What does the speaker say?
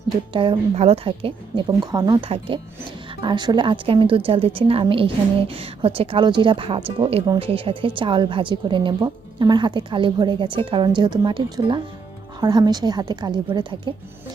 দুধটা ভালো থাকে এবং ঘন থাকে। আসলে আজকে আমি দুধ জাল দিচ্ছি না, আমি এখানে হচ্ছে কালো জিরা ভাজবো এবং সেই সাথে চাল ভাজি করে নেব। আমার হাতে কালি ভরে গেছে, কারণ যেহেতু মাটির চুলা হরহামেশাই হাতে কালি ভরে থাকে।